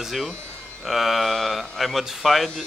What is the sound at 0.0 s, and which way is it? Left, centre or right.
Speech, centre.